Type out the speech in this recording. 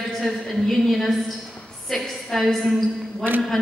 And Unionist, 6,100.